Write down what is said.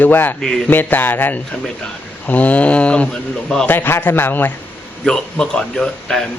รือว่า ดี เมตตาท่าน ท่านเมตตา อ๋อ ก็เหมือนหลวงพ่อ ได้พระท่านมาบ้างไหม เยอะเมื่อก่อนเยอะแต่